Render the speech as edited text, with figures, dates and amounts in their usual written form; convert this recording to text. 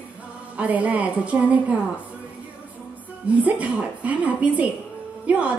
我哋咧就將呢個儀式台擺埋一邊先，因為我。